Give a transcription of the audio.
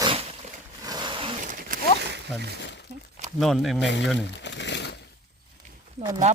มันนอนแองแมงอยู่นี่ นอนหลับ